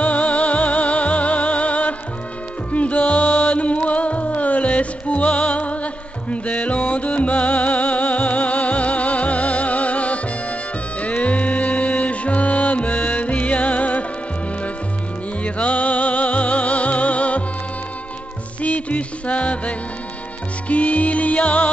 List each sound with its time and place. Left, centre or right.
0.0 s music: left
15.4 s music: left
18.6 s music: left